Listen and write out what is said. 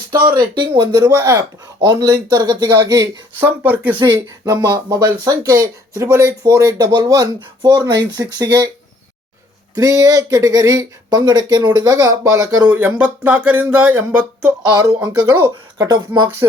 Star rating ಹೊಂದಿರುವ app. Online ತರಗತಿಗಾಗಿ ಸಂಪರ್ಕಿಸಿ. ನಮ್ಮ ಮೊಬೈಲ್ ಸಂಖ್ಯೆ 8884811496ಗೆ. 3A category ಪಂಗಡಕ್ಕೆ ನೋಡಿದಾಗ ಬಾಲಕರು 84ರಿಂದ 86 ಅಂಕಗಳು cut off marks.